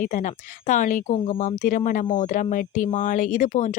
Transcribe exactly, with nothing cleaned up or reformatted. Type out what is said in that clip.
தனம் தாலி, குங்குமம், திருமண மோதிரம், மெட்டி, மாலை இது போன்ற.